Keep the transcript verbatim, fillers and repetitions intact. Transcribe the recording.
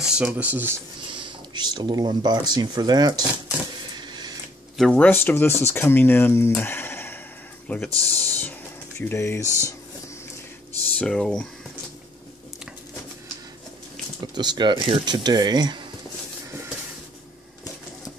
So this is just a little unboxing for that. The rest of this is coming in, I believe it's a few days. So, but this got here today.